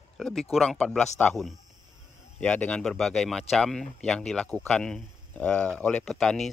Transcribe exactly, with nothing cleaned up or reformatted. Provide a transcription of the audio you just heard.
Lebih kurang empat belas tahun ya, dengan berbagai macam yang dilakukan uh, oleh petani.